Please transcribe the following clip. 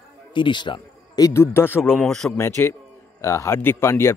30 run. এই দুর্ধর্ষ রোমহর্ষক ম্যাচে হার্দিক পান্ডিয়ার।